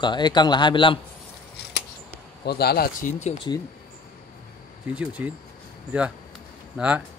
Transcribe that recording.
Cả e căng là 25. Có giá là 9 triệu 9. 9 triệu 9. Được chưa? Đấy.